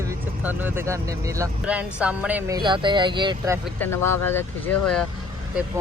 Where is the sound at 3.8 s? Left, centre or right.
Centre.